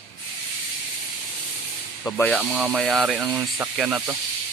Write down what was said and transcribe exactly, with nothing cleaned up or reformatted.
Pabaya mga may-ari ng sasakyan na to.